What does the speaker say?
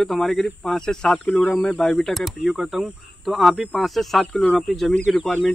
तो हमारे करीब 5 से 7 किलोग्राम मैं बायोविटा का प्रयोग करता हूँ। तो आप भी 5 से 7 किलोग्राम अपनी ज़मीन की रिक्वायरमेंट।